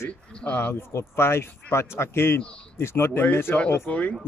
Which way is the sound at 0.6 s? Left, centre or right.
Left.